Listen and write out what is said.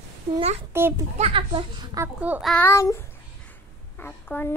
Nah, TV ka ako. Ako.